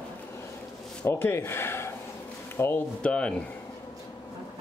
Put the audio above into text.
Okay, all done.